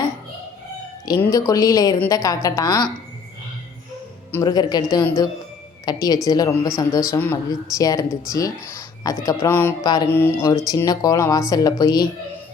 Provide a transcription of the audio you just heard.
எங்கள் கொல்லியில் இருந்த காக்கட்டான் முருகருக்கு எடுத்து வந்து கட்டி வச்சதில் ரொம்ப சந்தோஷம், மகிழ்ச்சியாக இருந்துச்சு. அதுக்கப்புறம் பாருங்க, ஒரு சின்ன கோலம் வாசலில் போய்.